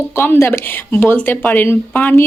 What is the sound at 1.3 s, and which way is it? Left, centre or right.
Speech, left.